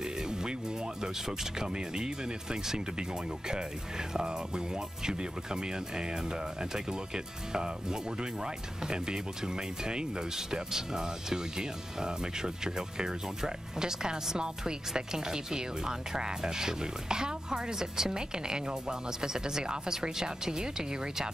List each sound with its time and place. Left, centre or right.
0.3 s music: right
1.6 s speech: right